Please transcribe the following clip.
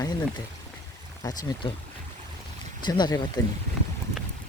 했는데 아침에 또 전화를 해봤더니.